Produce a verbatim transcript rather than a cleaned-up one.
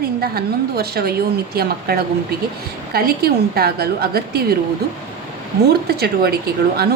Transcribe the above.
ರಿಂದ ಹನ್ನೊಂದು ವರ್ಷ ವಯೋಮಿತಿಯ ಮಕ್ಕಳ ಗುಂಪಿಗೆ ಕಲಿಕೆ ಉಂಟಾಗಲು ಅಗತ್ಯವಿರುವುದು ಮೂರ್ತ ಚಟುವಟಿಕೆಗಳು. ಅನು.